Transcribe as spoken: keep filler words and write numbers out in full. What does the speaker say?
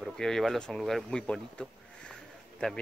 Pero quiero llevarlos a un lugar muy bonito. También.